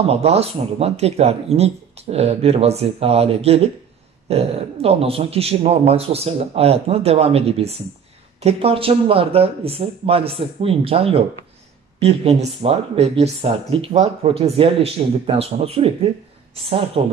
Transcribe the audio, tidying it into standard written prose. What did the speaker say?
Ama daha sonradan tekrar inik bir vaziyette hale gelip ondan sonra kişi normal sosyal hayatına devam edebilsin. Tek parçalılarda ise maalesef bu imkan yok. Bir penis var ve bir sertlik var. Protez yerleştirildikten sonra sürekli sert.